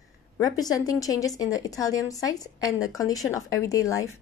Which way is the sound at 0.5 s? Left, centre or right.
Centre.